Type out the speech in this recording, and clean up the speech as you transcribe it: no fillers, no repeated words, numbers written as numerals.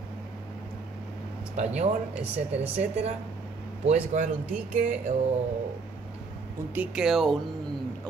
Español, etcétera, etcétera. Puedes coger un ticket o un.